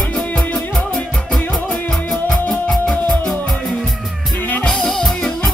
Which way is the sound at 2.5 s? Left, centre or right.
Centre.